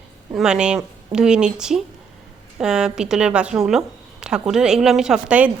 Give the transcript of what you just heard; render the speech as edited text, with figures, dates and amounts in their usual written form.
মানে ধুয়ে নিচ্ছি পিতলের বাসনগুলো ঠাকুরের। এগুলো আমি সপ্তাহে